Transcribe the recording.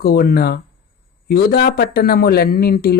ఉన్న యూదా పట్టణములన్నింటిలో.